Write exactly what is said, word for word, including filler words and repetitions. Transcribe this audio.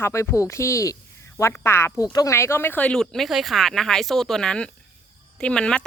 เขาไปผูกที่วัดป่าผูกตรงไหนก็ไม่เคยหลุดไม่เคยขาดนะคะไอโซ่ตัวนั้น ที่มันมา